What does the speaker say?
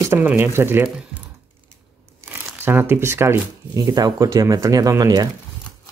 Teman-teman ya, bisa dilihat sangat tipis sekali. Ini kita ukur diameternya teman-teman ya.